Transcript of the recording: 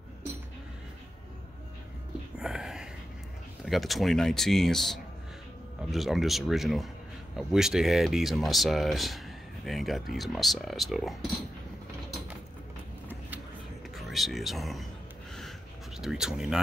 I got the 2019s. I'm just original. I wish they had these in my size. They ain't got these in my size though. The price is on them for the 329.